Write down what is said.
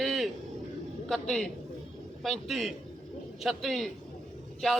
31, 35, 36, 40।